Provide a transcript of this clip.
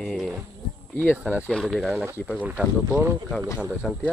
Y están haciendo, llegaron aquí preguntando por Carlos Andrés Santiago.